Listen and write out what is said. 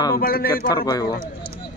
କେତେ ଥର କହିବ?